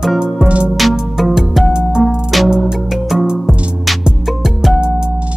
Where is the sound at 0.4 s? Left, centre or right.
Centre.